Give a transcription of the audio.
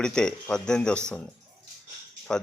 కూడితే 18 వస్తుంది.